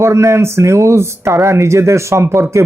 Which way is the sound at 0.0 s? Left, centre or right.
Right.